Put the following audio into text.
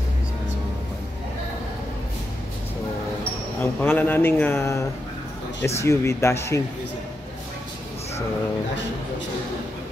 So, ang pangalan aning SUV, Dashing. So,